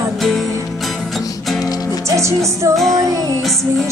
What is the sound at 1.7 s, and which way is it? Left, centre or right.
Music, left.